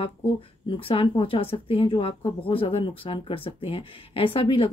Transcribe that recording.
आपको नुकसान पहुंचा सकते हैं, जो आपका बहुत ज़्यादा नुकसान कर सकते हैं। ऐसा भी लग।